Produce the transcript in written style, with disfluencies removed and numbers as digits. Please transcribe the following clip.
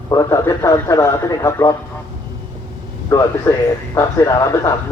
รถจอดเทียบชานชาลาที่1ครับรถ ด่วนพิเศษทักษิณารับผู้โดยสาร